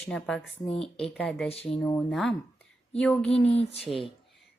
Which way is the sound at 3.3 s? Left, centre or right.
Left.